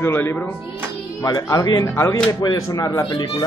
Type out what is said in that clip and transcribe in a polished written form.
Título del libro? Sí. Vale, ¿alguien le puede sonar la película?